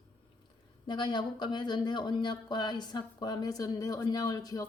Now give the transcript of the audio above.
내가 야곱과 맺은 내 언약과 이삭과 맺은 내 언약을 기억.